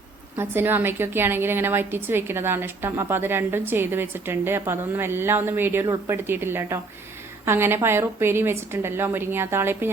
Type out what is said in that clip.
അച്ഛനും അമ്മയ്ക്കൊക്കെ ആണെങ്കിൽ ഇങ്ങനെ വറ്റിച്ച് വെക്കുന്നതാണ് ഇഷ്ടം. അപ്പോൾ അത് രണ്ടും ചെയ്ത് വെച്ചിട്ടുണ്ട്. അപ്പോൾ അതൊന്നും എല്ലാം ഒന്നും വീഡിയോയിൽ ഉൾപ്പെടുത്തിയിട്ടില്ല കേട്ടോ. അങ്ങനെ പയറുപ്പേരിയും വെച്ചിട്ടുണ്ടല്ലോ. മുരിങ്ങാത്താളിപ്പ്.